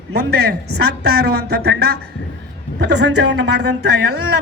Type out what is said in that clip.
ಮುಂದೆ ಸಾಗ್ತಾ ಇರುವಂತ ತಂಡ. ಪಥಸಂಚಲನವನ್ನು ಮಾಡಿದಂತ ಎಲ್ಲ.